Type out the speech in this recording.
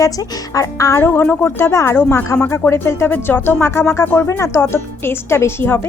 গেছে। আর আরও ঘন করতে হবে, আরও মাখা মাখা করে ফেলতে হবে। যত মাখা মাখা করবে না তত টেস্টটা বেশি হবে।